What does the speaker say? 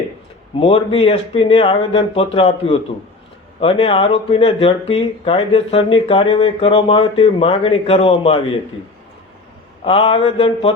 મોરબી એસપીને આવેદનપત્ર આપ્યું હતું અને આરોપીને ઝડપી કાયદેસરની કાર્યવાહી કરવામાં આવે તેવી માંગણી કરવામાં આવી હતી. આ આવેદનપત્ર.